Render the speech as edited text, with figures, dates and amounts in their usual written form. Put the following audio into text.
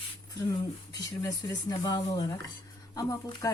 Fırının pişirme süresine bağlı olarak. Ama bu